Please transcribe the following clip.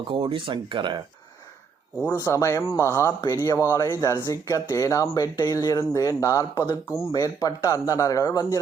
கோடி சங்கர. ஒரு சமயம் மகா பெரியவாளை தரிசிக்க தேனாம்பேட்டையில் இருந்து 40க்கும் மேற்பட்ட அந்தணர்கள்.